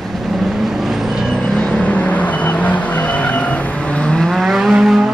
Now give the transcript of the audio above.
(no speech)